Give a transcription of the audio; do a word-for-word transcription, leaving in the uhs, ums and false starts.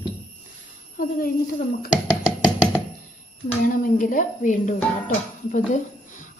അത് കഴിഞ്ഞിട്ട് നമുക്ക് വേണമെങ്കിൽ വീണ്ടും ഇടാം കേട്ടോ. അപ്പോൾ ഇത്.